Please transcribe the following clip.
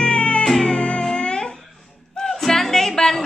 Sunday.